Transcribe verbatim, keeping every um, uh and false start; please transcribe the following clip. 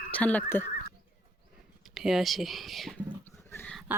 छान लागतं. हे असे.